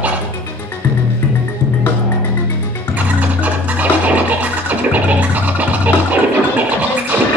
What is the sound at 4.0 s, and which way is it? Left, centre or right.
Music, right.